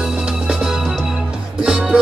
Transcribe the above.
People.